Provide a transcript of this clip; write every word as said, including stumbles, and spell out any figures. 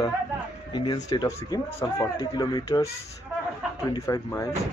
Indian state of Sikkim, some forty kilometers, twenty-five miles.